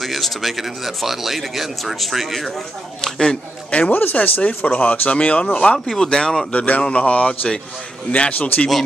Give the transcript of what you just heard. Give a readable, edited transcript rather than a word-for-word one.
Thing is to make it into that final eight again, third straight year. And what does that say for the Hawks? I mean, a lot of people they're down on the Hawks. They national TV.